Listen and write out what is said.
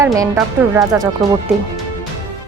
Chairman doctor Raja Chakraborty.